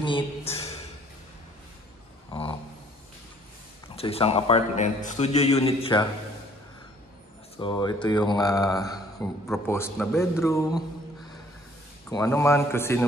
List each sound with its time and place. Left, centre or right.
0.0 s a man's voice: centre
3.9 s a man's voice: centre
7.5 s a man's voice: centre
12.1 s a man's voice: centre